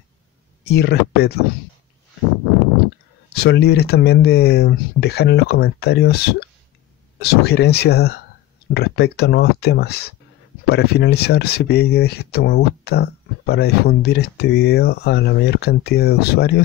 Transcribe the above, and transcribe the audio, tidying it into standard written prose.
y respeto. Son libres también de dejar en los comentarios sugerencias respecto a nuevos temas. Para finalizar, se pide que dejes tu me gusta para difundir este video a la mayor cantidad de usuarios.